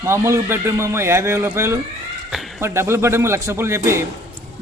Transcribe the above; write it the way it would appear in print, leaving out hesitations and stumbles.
మామూలుగా బెడ్రూమ్ ఏమో 50,000 రూపాయలు, మరి డబుల్ బెడ్రూమ్ 1,00,000 రూపాయలు చెప్పి.